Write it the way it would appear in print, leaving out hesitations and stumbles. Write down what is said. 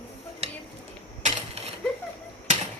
फक्त एक होती.